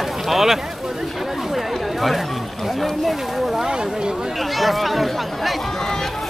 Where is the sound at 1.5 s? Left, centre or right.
Centre.